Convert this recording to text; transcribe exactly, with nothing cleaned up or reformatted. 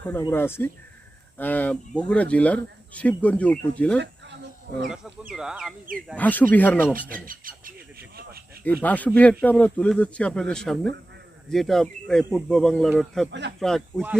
এখন আমরা আছি আহ, বগুড়া জেলার শিবগঞ্জ উপজেলার আহ, ভাসুবিহার নামক স্থানে। এই ভাসুবিহারটা আমরা তুলে ধরছি আপনাদের সামনে, যেটা পূর্ব বাংলার অর্থাৎ প্রাক ঐতিহাসিক।